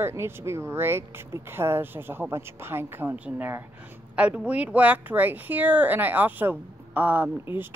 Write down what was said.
It needs to be raked because there's a whole bunch of pine cones in there. I weed whacked right here, and I also used